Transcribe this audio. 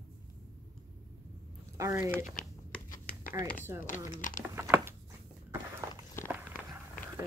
Alright, so,